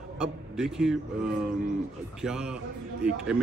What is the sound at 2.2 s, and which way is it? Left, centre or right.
Speech, centre.